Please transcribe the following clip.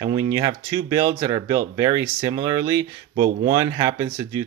And when you have two builds that are built very similarly, but one happens to do